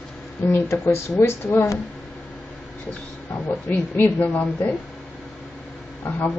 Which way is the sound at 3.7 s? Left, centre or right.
Left.